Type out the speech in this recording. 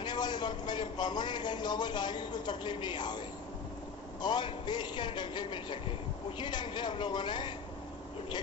आने वाले वक्त में जब परमानेंट करने नौबत आएगी तो कोई तकलीफ नहीं आवे और बेस के ढंग से मिल सके। उसी ढंग से हम लोगों ने।